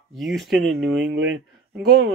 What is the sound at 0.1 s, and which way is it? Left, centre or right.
Speech, centre.